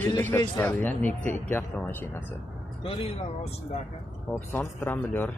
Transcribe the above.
Ishlab chiqarilgan Nexia 2 avtomashinasi. Ko'ringlar ochildi aka. Xo'p, Sons Tramblyor.